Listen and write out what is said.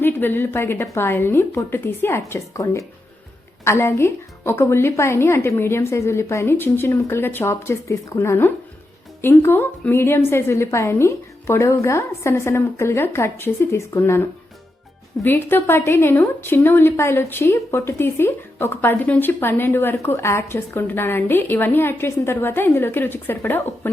వెల్లుల్లిపాయ గడ్డ పాయల్ని పొట్టు తీసి యాడ్ చేసుకోండి. అలాగే ఒక ఉల్లిపాయని, అంటే మీడియం సైజ్ ఉల్లిపాయని చిన్న చిన్న ముక్కలుగా చాప్ చేసి తీసుకున్నాను. ఇంకో మీడియం సైజ్ ఉల్లిపాయని పొడవుగా సన్న సన్న ముక్కలుగా కట్ చేసి తీసుకున్నాను. వీటితో పాటే నేను చిన్న ఉల్లిపాయలు వచ్చి పొట్టు తీసి ఒక 10 నుంచి 12 వరకు యాడ్ చేసుకుంటున్నానండి. ఇవన్నీ యాడ్ చేసిన తర్వాత ఇందులోకి రుచికి సరిపడా ఉప్పుని.